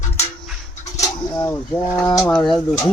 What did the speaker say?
આ ઓછા મારા ડોશી.